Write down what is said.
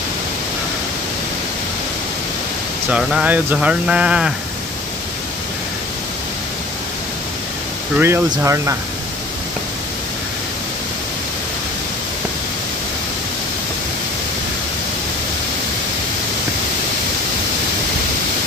झरना आयो, झरना, रियल झरना।